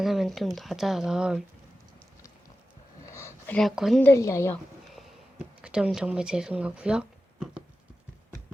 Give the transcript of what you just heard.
하면 좀 낮아서 그래갖고 흔들려요. 그 점 정말 죄송하고요.